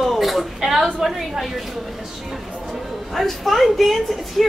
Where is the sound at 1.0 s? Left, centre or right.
Centre.